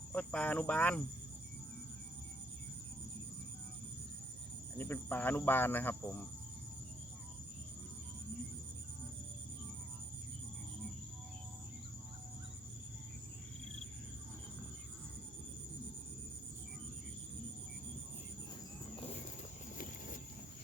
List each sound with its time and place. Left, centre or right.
0.1 s speech: centre
4.8 s speech: centre
18.9 s a sound: left